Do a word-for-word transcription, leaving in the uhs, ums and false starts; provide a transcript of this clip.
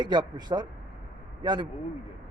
Yapmışlar. Yani.